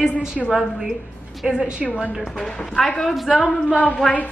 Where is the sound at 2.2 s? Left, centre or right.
Centre.